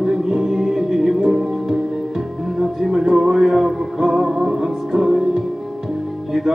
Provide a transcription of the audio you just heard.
Поднимут над землей афганской. И